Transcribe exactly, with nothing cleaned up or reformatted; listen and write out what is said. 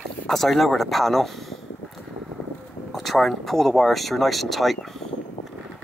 As I lower the panel, I'll try and pull the wires through nice and tight.